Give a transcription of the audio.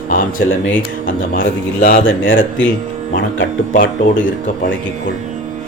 ஆம் செல்லமே, அந்த மறதி இல்லாத நேரத்தில் மனக்கட்டுப்பாட்டோடு இருக்க பழகிக்கொள்.